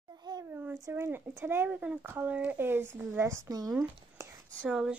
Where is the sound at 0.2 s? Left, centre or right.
Right.